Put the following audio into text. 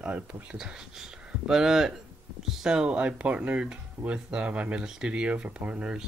I posted. But so I partnered with, I made a studio for partners.